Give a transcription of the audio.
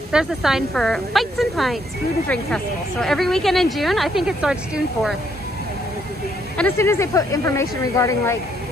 There's a sign for Bites and Pints Food and Drink Festival. So every weekend in June, I think it starts June 4th. And as soon as they put information regarding like